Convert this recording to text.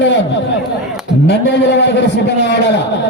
నంద్యాల జిల్లా వారు కూడా సిద్ధంగా ఉండాలా.